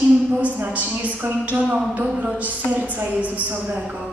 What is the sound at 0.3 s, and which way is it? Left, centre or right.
A woman's voice, right.